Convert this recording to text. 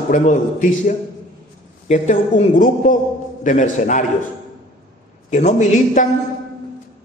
Supremo de Justicia que este es un grupo de mercenarios que no militan.